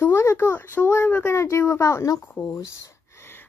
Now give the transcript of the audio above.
So what are we gonna do without Knuckles?